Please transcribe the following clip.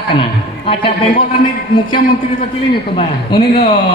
ᱠᱟᱱᱟ᱾ ᱟᱪᱪᱷᱟ, ᱵᱮᱝᱜᱚᱞ ᱨᱤᱱᱤᱡ ᱢᱩᱠᱷᱭᱚᱢᱚᱱᱛᱨᱤ ᱫᱚ ᱪᱤᱞᱤ ᱧᱩᱛᱩᱢᱟᱭ? ᱩᱱᱤ ᱫᱚ